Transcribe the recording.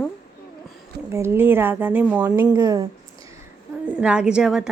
వెళ్ళి రాగానే మార్నింగ్ రాగి జావ.